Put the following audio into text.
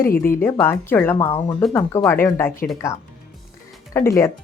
രീതിയിൽ ബാക്കിയുള്ള മാവും കൊണ്ടും നമുക്ക് വട ഉണ്ടാക്കിയെടുക്കാം. കണ്ടില്ലേ?